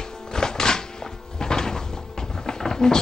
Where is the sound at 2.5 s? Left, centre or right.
Centre.